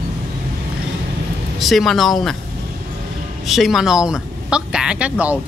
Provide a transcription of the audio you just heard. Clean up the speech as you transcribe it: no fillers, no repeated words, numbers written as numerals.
Shimano nè, Shimano nè, tất cả các đồ.